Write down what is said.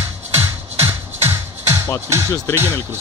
Patricio Estrella en el Cruz.